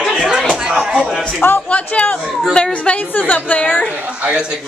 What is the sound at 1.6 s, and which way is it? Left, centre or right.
A woman's voice, left.